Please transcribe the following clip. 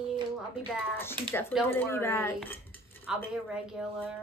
I'll be back. She's definitely gonna be back. I'll be a regular.